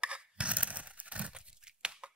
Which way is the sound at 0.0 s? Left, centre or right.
Right.